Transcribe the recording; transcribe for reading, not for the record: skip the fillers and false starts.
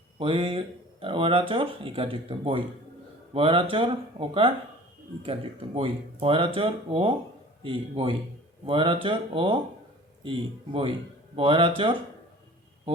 ওই ওরাচর ইকারযুক্ত বই, বয়রাচর ওকার ইকারযুক্ত বই, বয়রাচর ও ই বই, বয়রাচর ও ই বই, বয়রাচর।